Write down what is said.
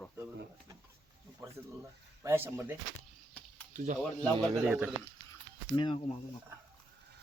परत 100 दे. तुझ्या लवकर दे, लवकर दे. मी नको, मागू नको.